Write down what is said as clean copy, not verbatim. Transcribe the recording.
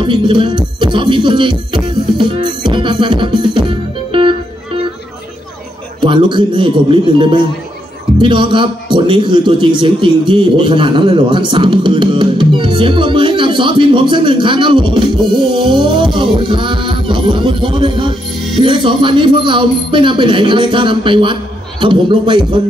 พินใช่ไหมสอพินตัวจริง แป๊บแป๊บแป๊บ หวานลุกขึ้นให้ผมนิดนึงได้ไหม พี่น้องครับคนนี้คือตัวจริงเสียงจริงที่ โอ้ขนาดนั้นเลยเหรอ ทั้ง3 คืนเลยเสียงปรบมือให้กับสอพินผมสักหนึ่งครั้งครับผม โอ้โห ขอบคุณครับ ขอบคุณพ่อด้วยครับ เงิน 2,000 นี้พวกเราไม่นำไปไหนครับจะนำไปวัด ถ้าผมลงไปอีกคน